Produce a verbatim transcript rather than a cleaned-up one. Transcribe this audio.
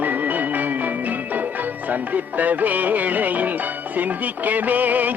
சந்தித்த வேளையில் சிந்திக்கவே.